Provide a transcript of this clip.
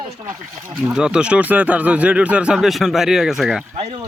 যথেষ্ট উঠছে, তার তো যে উঠছে তার সব বেশি বাইরে হয়ে গেছে গা।